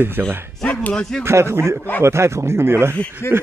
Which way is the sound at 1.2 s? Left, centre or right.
Right.